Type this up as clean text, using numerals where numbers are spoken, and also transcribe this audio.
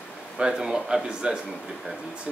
Поэтому обязательно приходите.